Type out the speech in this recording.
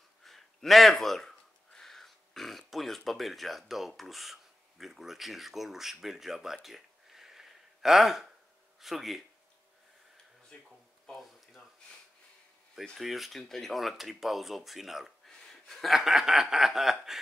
Never! Puneți pe Belgia 2 plus, 5 goluri și Belgia bate. Ha? Sughi? Eu zic cu pauză final. Păi tu ești întotdeauna 3 pauză 8 final.